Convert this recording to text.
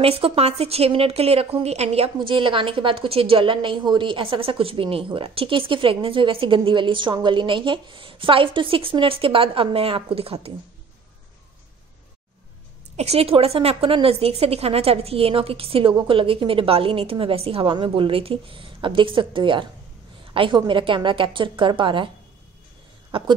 मैं इसको 5 से 6 मिनट के लिए रखूंगी एंड ये आप मुझे लगाने के बाद कुछ जलन नहीं हो रही, ऐसा वैसा कुछ भी नहीं हो रहा, ठीक है। इसकी फ्रेगनेंस भी वैसे गंदी वाली स्ट्रॉन्ग वाली नहीं है। 5 to 6 minutes के बाद अब मैं आपको दिखाती हूँ। एक्चुअली थोड़ा सा मैं आपको ना नज़दीक से दिखाना चाह रही थी, ये ना कि किसी लोगों को लगे कि मेरे बाल ही नहीं थे, मैं वैसी हवा में बोल रही थी। अब देख सकते हो यार, I hope मेरा कैमरा कैप्चर कर पा रहा है आपको।